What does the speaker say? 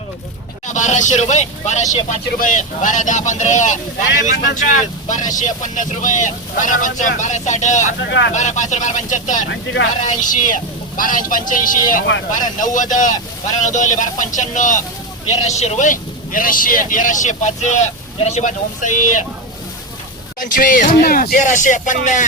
1200 रुपये, 1205 रुपये, 12 10 15, 12 20 25, 1250 रुपये, 12 55, 12 60, 12 65, 12 75, 12 80, 12 85, 12 90, 12 90, 12 95, 1300 रुपये, 1300, 1305, 1305, ओमसाई 25, 1350.